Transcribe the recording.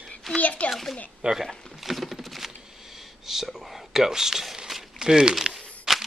You have to open it. Okay. So, Ghost. Boo.